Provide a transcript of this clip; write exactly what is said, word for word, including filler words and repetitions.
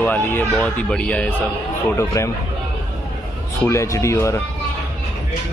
वाली है, बहुत ही बढ़िया है सब photo frame, full H D और।